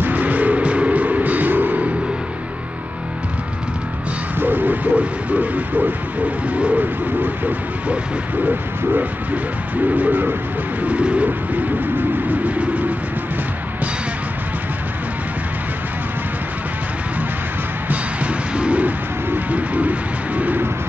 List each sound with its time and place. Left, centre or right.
0.0 s music: right
4.4 s speech: right
6.5 s bird: right
6.8 s speech: right
9.9 s speech: right
10.8 s bird: right
17.8 s bird: right